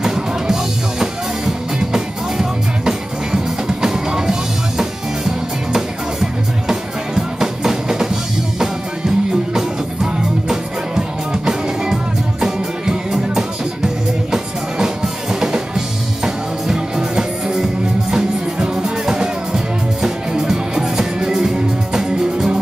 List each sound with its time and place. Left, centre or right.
0.0 s music: centre
15.4 s music: centre
17.1 s music: centre